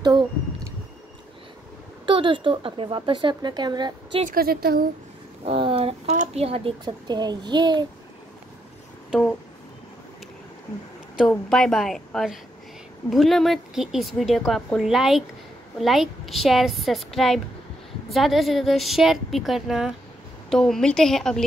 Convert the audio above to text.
तो दोस्तों अब मैं वापस से अपना कैमरा चेंज कर सकता हूँ और आप यहाँ देख सकते हैं ये। तो बाय बाय। और भूलना मत कि इस वीडियो को आपको like share subscribe ज़्यादा से ज़्यादा शेयर भी करना। तो मिलते हैं अगले।